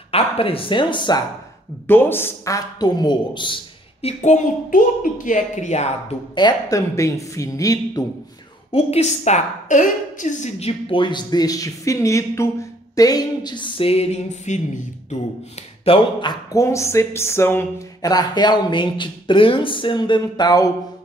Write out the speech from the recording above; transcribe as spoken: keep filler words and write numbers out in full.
A presença dos átomos. E como tudo que é criado é também finito, o que está antes e depois deste finito tem de ser infinito. Então, a concepção era realmente transcendental.